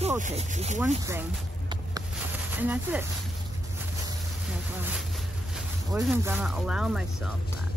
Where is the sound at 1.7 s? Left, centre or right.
Centre.